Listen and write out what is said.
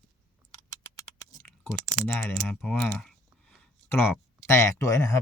กดไม่ได้เลยนะครับ เพราะว่า กรอบแตกด้วยนะครับ